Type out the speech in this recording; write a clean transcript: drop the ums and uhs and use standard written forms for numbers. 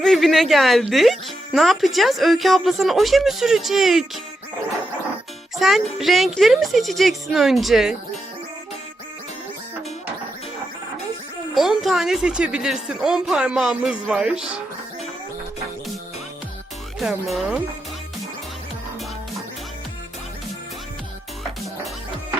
Evine geldik. Ne yapacağız? Öykü abla sana oje mi sürecek? Sen renkleri mi seçeceksin önce? 10 tane seçebilirsin. 10 parmağımız var. Tamam.